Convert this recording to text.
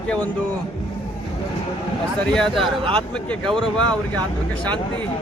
ಒಂದು ಸರಿಯಾದ ಆತ್ಮಕ್ಕೆ ಗೌರವ, ಅವರಿಗೆ ಆತ್ಮಕ್ಕೆ ಶಾಂತಿ.